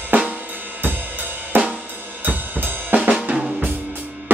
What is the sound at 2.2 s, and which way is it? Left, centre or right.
Drum kit, right.